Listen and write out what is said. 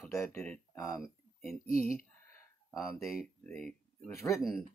Dead did it in E. It was written